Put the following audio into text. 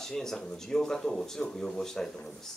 支援策の事業化等を強く要望したいと思います。